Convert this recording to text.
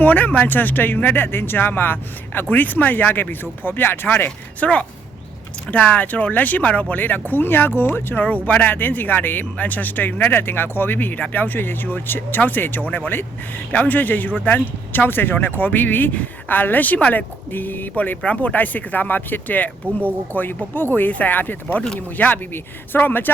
နဲ့ Manchester United အသင်းကြားမှာ agreement ရခဲ့ပြီဆိုဖော်ပြထားတယ်ဆိုတော့ဒါကျွန်တော်လက်ရှိမှာတော့ဗောလေဒါခူညာကိုကျွန်တော်တို့ဝါဒါအသင်းစီကနေ Manchester United အသင်းကခေါ်ပြီးပြီ။ဒါပြောင်းရွှေ့ကြေးယူရို60ကျော်နဲ့ဗောလေပြောင်းရွှေ့ကြေးယူရိုတန်း60ကျော်နဲ့ခေါ်ပြီးပြီ။လက်ရှိမှာလည်းဒီပေါ့လေ Brentford တိုက်စစ်ကစားသမားဖြစ်တဲ့ဘူမိုကိုခေါ်ယူပုဂ္ဂိုလ်ရေးဆိုင်အဖြစ်သဘောတူညီမှုရပြီးပြီဆိုတော့မကြ